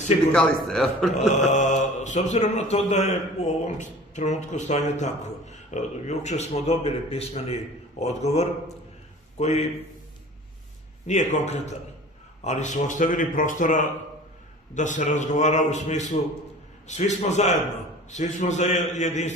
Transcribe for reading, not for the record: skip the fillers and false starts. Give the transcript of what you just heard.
Sindikaliste, jel? S obzirom na to da je u ovom trenutku stanje tako, juče smo dobili pismeni odgovor koji nije konkretan, ali su ostavili prostora da se razgovara u smislu svi smo zajedno, svi smo za jedinstvo.